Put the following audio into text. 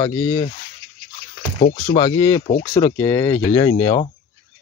복수박이 복스럽게 열려 있네요.